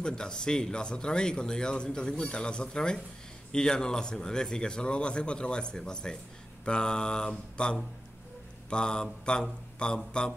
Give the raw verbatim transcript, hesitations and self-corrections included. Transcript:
Sí, lo hace otra vez y cuando llega a doscientos cincuenta lo hace otra vez y ya no lo hace más. Es decir, que solo lo va a hacer cuatro veces. Va a hacer pam, pam, pam, pam, pam, pam.